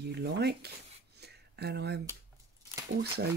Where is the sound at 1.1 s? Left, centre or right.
Right.